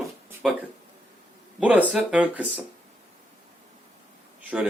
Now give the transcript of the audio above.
Bakın. Burası ön kısım. Şöyle.